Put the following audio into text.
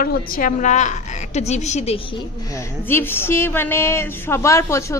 হচ্ছে আমরা একটা জিপসি দেখি। জিপসি মানে সবার পছন্দ।